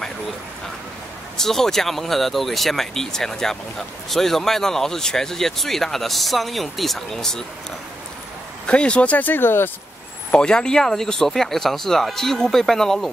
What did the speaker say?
买入的啊。之后加盟他的都给先买地才能加盟他。所以说，麦当劳是全世界最大的商用地产公司啊。可以说，在这个保加利亚的这个索菲亚这个城市啊，几乎被麦当劳垄。